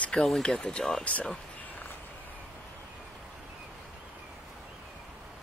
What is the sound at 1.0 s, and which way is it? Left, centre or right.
Speech, left.